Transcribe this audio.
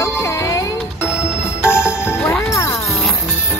Okay. Wow.